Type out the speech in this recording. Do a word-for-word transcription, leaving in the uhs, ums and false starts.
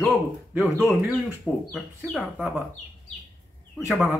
Jogo, deu uns dois mil e uns poucos. A torcida já estava. Não tinha mais nada.